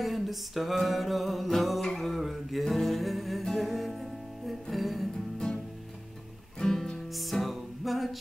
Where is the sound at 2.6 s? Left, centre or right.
Centre.